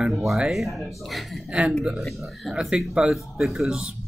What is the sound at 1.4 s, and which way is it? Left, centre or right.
Speech, centre.